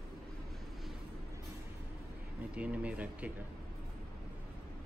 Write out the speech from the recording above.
මේ තියෙන්නේ මේ රැක් එක.